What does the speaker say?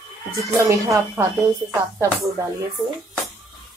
जितना मीठा आप खाते हो उस हिसाब से आप गुड़ डालिए इसमें।